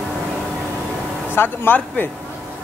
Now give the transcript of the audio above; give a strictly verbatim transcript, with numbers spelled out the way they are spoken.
सात मार्क पे।